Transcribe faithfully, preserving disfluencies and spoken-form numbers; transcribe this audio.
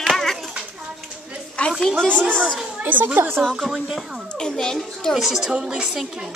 I think this is, it's like the The blue is all going down. And then it's just totally sinking.